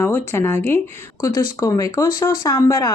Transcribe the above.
ನಾವು ಚೆನ್ನಾಗಿ ಕುದಿಸ್ಕೊಬೇಕು. ಸೊ ಸಾಂಬಾರು.